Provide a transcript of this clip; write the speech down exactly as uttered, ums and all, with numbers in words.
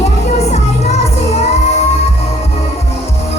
อยู่ใส่เนาะเสียง